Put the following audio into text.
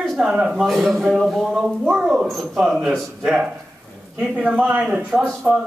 There's not enough money available in the world to fund this debt. Keeping in mind the trust fund.